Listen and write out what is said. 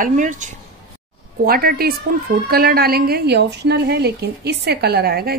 लाल मिर्च, 1/4 teaspoon food colour डालेंगे, ये ऑप्शनल है लेकिन इससे कलर आएगा।